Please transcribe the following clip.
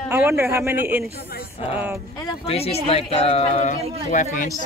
I wonder how many inch. This is like 12 inch.